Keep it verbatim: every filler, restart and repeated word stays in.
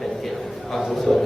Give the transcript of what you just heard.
เป็นเกียรติความสูงส่ง